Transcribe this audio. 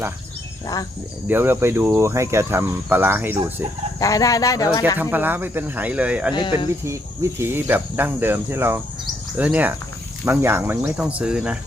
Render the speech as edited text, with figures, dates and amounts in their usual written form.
ล่ะ เหรอ เดี๋ยวเราไปดูให้แกทำปลาร้าให้ดูสิ ได้ได้ได้เดี๋ยววันหลัง แกทำปลาร้าไม่เป็นไหเลย อันนี้เป็นวิธีแบบดั้งเดิมที่เรา เออเนี่ย บางอย่างมันไม่ต้องซื้อนะ